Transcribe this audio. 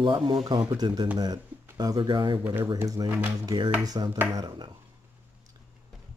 A lot more competent than that other guy, whatever his name was, Gary something, I don't know.